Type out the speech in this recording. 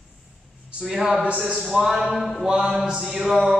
So we have, this is 1, 1, 0.